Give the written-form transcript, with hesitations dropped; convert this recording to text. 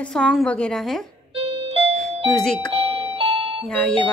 Song वगैरह है, music. यहाँ ये।